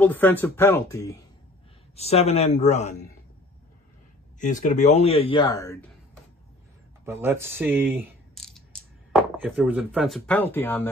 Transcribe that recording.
Defensive penalty, 7 end run is going to be only a yard. But let's see if there was a defensive penalty on